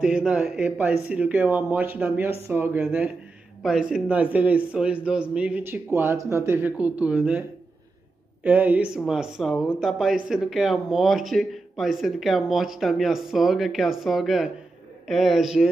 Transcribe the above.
Cena é parecido que é uma morte da minha sogra, né? Parecido nas eleições 2024 na TV Cultura, né? É isso, Marçal. Não tá parecendo que é a morte, parecendo que é a morte da minha sogra, que a sogra é.